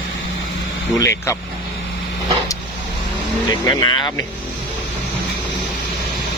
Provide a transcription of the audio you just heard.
ดูเหล็กครับ เหล็กหนาๆครับนี่